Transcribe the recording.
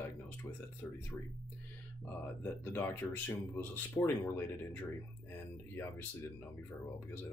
Diagnosed with at 33. That the doctor assumed was a sporting related injury, and he obviously didn't know me very well because I